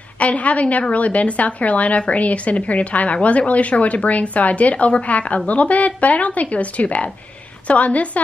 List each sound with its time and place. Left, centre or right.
0.2 s a woman's voice: left